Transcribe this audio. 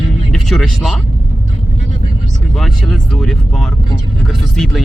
Я вчора йшла і бачила зорі в парку. Якраз освітлення.